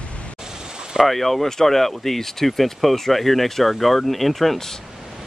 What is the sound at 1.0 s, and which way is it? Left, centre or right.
Speech, centre.